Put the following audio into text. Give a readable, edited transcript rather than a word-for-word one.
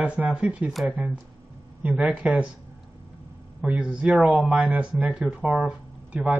Less than 50 seconds. In that case, we use 0 minus negative 12 divided.